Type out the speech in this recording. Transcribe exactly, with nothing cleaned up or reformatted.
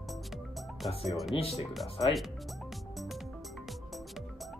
出すようにしてください。